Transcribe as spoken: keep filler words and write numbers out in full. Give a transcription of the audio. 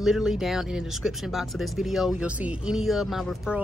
Literally down in the description box of this video, you'll see any of my referral